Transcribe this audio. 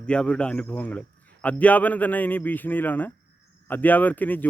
അധ്യാപകരുടെ അനുഭവങ്ങൾ. അധ്യാപനം തന്നെ ഇനി ഭീഷണിയിലാണ്. അധ്യാപകർക്ക് ഇനി.